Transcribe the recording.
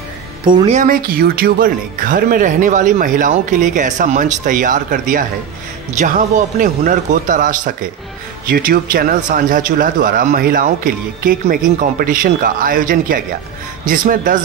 पूर्णिया में एक यूट्यूबर ने घर में रहने वाली महिलाओं के लिए एक ऐसा मंच तैयार कर दिया है जहां वो अपने हुनर को तराश सके। यूट्यूब चैनल सांझा चूल्हा द्वारा महिलाओं के लिए cake making competition का आयोजन किया गया, जिसमें 10